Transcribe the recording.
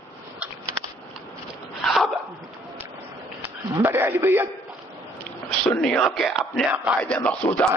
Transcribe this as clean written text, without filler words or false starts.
अब बरेलवियत सुन्नियों के अपने अकायद मखसूसा।